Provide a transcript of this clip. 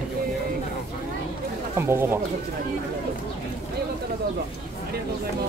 한번 먹어봐.